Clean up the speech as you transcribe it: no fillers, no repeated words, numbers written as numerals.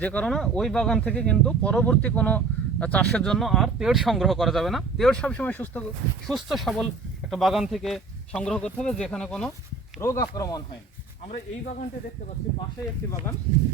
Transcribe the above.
যে কারণে ওই বাগান থেকে কিন্তু পরবর্তী কোনো চাষের জন্য আর তেড় সংগ্রহ করা যাবে না। তেড় সবসময় সুস্থ সুস্থ সবল একটা বাগান থেকে সংগ্রহ করতে হবে, যেখানে কোনো রোগ আক্রমণ হয়নি। আমরা এই বাগানটি দেখতে পাচ্ছি, পাশেই একটি বাগান।